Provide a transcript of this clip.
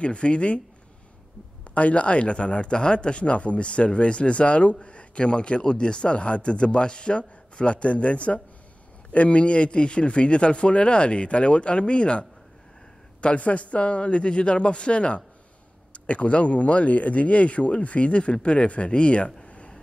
Il-fidi qajla qajla ta' nhar ta' Ħadd, għax nafu mis-surveys li saru kemm anke l-quddies tal-Ħadd tbaxxa fl-attendenza. Hemm min jgħid il-fidi tal-funerali, tal-ewwel tqarbina, tal-festa li tiġi darba f'sena. Ekku dawn huma li qegħdin jgħixu l-fidi fil-periferija.